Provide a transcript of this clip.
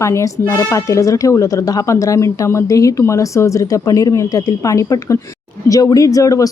पाणी असणारं पातेलं जर ठेवलं तर 10-15 मिनिटांमध्येही तुम्हाला सहजरित्या पनीर मिळेल. त्यातील पाणी पटकन जेवढी जड वस्तू.